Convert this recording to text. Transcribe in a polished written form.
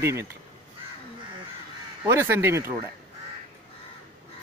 1 centimetre കൂടെ.